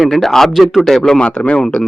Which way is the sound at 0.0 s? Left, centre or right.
Centre.